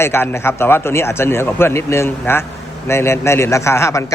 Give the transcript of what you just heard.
ๆกันนะครับ แต่ว่าตัวนี้อาจจะเหนือกว่าเพื่อนนิดนึงนะใน rate ราคา